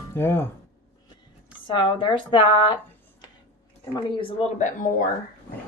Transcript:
Yeah. So there's that. I'm going to use a little bit more.